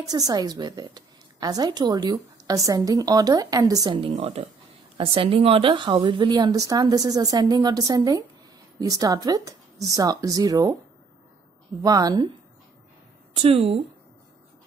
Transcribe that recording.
Exercise with it. As I told you, ascending order and descending order. Ascending order, how will we understand this is ascending or descending? We start with 0, 1, 2,